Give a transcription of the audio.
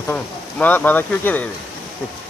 まだ休憩でええで。